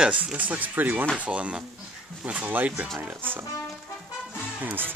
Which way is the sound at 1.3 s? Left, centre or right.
Right.